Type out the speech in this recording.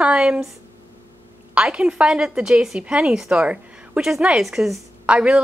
Times I can find it at the JCPenney store, which is nice because I really